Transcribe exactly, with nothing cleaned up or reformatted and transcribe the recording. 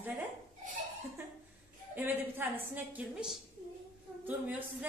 Sizlere. Eve de bir tane sinek girmiş. Durmuyor. Sizler.